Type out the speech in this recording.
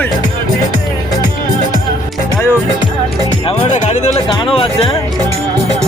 যাই হোক, এমন একটা গাড়ি ধরলে গানও আছে, হ্যাঁ?